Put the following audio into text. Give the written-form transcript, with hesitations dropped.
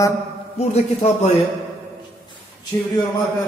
Buradaki tablayı çeviriyorum arkadaşlar.